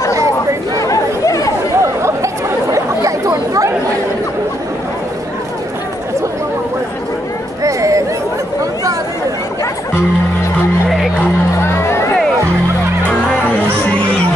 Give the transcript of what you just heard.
Okay, 23.